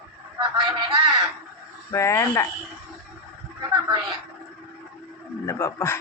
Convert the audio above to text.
വേണ്ട. ഇന്ന് പപ്പ.